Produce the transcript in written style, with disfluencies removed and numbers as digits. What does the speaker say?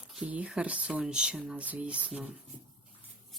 І Херсонщина, звісно.